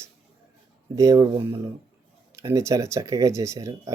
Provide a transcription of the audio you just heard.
దేవుడి బొమ్మలు అన్నీ చాలా చక్కగా చేశారు.